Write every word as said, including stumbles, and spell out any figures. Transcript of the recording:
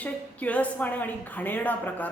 किळसवाणा आणि घाणेरडा प्रकार.